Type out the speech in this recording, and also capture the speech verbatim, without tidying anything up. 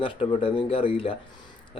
നഷ്ടപ്പെട്ടതെന്ന് എനിക്കറിയില്ല.